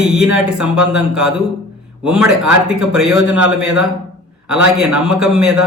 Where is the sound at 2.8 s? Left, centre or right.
Right.